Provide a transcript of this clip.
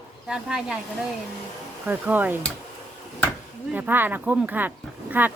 จานผ้าใหญ่ก็เลย ค่อยๆ แต่ผ้าน่ะคมคักคัก